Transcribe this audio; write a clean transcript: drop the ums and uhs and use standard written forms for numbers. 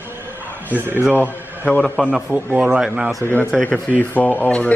He's all held up on the football right now, so we're going to take a few photos.